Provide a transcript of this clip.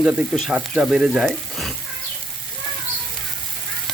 যাতে একটু স্বাদটা বেড়ে যায়।